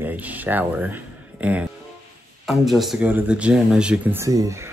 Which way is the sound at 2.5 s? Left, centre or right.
Centre.